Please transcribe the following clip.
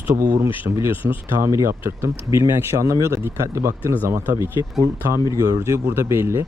Stopu vurmuştum biliyorsunuz. Tamir yaptırttım. Bilmeyen kişi anlamıyor da dikkatli baktığınız zaman tabii ki bu tamir gördüğü burada belli.